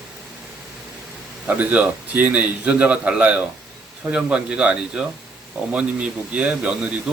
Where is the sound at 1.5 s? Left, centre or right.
Centre.